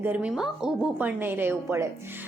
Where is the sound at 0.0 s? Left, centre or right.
Right.